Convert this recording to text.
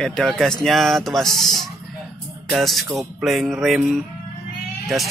Pedal gasnya, tuas gas, kopling, rem, gas.